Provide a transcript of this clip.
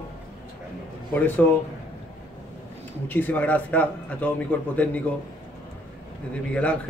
Por eso, muchísimas gracias a todo mi cuerpo técnico, desde Miguel Ángel.